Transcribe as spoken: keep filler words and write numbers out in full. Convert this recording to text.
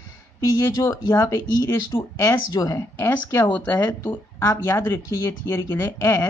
फिर ये जो यहाँ पे ई raise to S जो है, एस क्या होता है, तो आप याद रखिए ये थियरी के लिए।